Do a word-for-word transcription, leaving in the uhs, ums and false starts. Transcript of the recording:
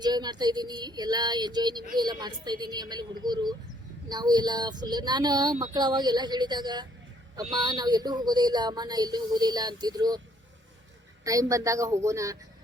Enjoy ಮಾಡ್ತಾ ಇದ್ದೀನಿ. ಎಲ್ಲ ಎಂಜಾಯ್ ನಿಮಗೂ ಎಲ್ಲ ಮಾಡಿಸ್ತಾ ಇದ್ದೀನಿ. ಆಮೇಲೆ ಹುಡುಗರು ನಾವು ಎಲ್ಲ ಫುಲ್. ನಾನು ಮಕ್ಕಳು ಅವಾಗೆಲ್ಲ ಹೇಳಿದಾಗ, ಅಮ್ಮ ನಾವು ಎಲ್ಲೂ ಹೋಗೋದೇ ಇಲ್ಲ, ಅಮ್ಮ ನಾ ಎಲ್ಲೂ ಹೋಗೋದೇ ಇಲ್ಲ ಅಂತಿದ್ರು. ಟೈಮ್ ಬಂದಾಗ ಹೋಗೋಣ.